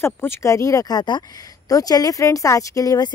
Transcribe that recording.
सब कुछ कर ही रखा था। तो चलिए फ्रेंड्स, आज के लिए बस।